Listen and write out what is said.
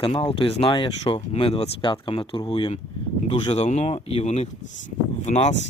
Канал, той знає, що ми 25-ками торгуємо дуже давно, і в нас.